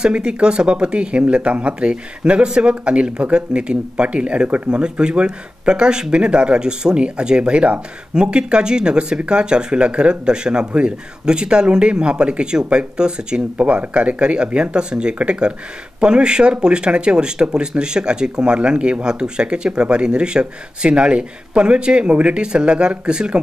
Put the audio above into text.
समिती क सभापती हेमलता म्हात्रे, नगरसेवक अनिल भगत, नितीन पाटील, ॲडव्होकेट मनोज भुजबळ, प्रकाश बिनेदार, राजू सोनी, अजय भैरा, मुकित काजी, नगरसेविका चारुशीला घरत, दर्शना भोईर, रुचिता लोंढे, महापालिकेचे उपायुक्त सचिन पवार, कार्यकारी अभियंता संजय कटेकर, पनवेल शहर पोलीस ठाण्याचे वरिष्ठ पोलीस निरीक्षक अजय कुमार लांडगे, वाहतूक शाखेचे प्रभारी निरीक्षक श्री नाळे, पनवेलचे मोबिलिटी सल्लागार क्रिसिल.